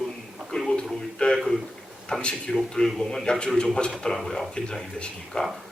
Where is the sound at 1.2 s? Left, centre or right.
Left.